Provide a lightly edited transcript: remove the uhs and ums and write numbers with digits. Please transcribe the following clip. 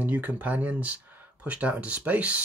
The new companions pushed out into space.